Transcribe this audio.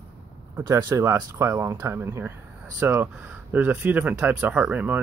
which actually lasts quite a long time in here. So there's a few different types of heart rate monitors.